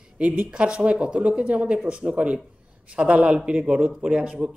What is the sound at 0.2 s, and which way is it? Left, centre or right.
Speech, right.